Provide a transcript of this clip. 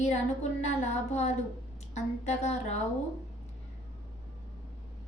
మీరనుకున్న లాభాలు అంతగా రావు.